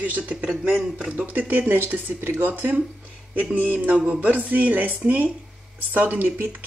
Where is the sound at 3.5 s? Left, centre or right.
Right.